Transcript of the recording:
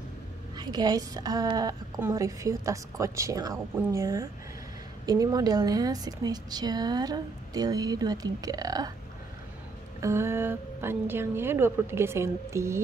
Hai guys, aku mau review tas Coach yang aku punya. Ini modelnya Signature Tilly 23. Panjangnya 23 cm.